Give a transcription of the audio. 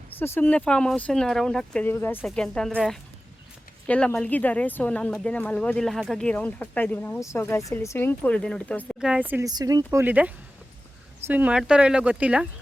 So ಸುಮ್ಮನೆ form ಹೌಸನ್ನು round ಹಾಕ್ತಾಯಿದ್ದೀವಿ guys. ಯಾಕೆ ಅಂತಂದರೆ ಎಲ್ಲ ಮಲಗಿದ್ದಾರೆ. ಸೊ ನಾನು ಮಧ್ಯಾಹ್ನ ಮಲಗೋದಿಲ್ಲ, ಹಾಗಾಗಿ ರೌಂಡ್ ಹಾಕ್ತಾ ಇದೀವಿ ನಾವು. ಸೊ ಗಾಯ್ಸ್, ಇಲ್ಲಿ ಸ್ವಿಮ್ಮಿಂಗ್ ಪೂಲ್ ಇದೆ ನೋಡಿ, ತೋರಿಸ್ತೀವಿ. ಗಾಯ್ಸ್, ಇಲ್ಲಿ ಸ್ವಿಮ್ಮಿಂಗ್ ಪೂಲ್ ಇದೆ. ಸ್ವಿಮ್ ಮಾಡ್ತಾರೋ ಇಲ್ಲ ಗೊತ್ತಿಲ್ಲ.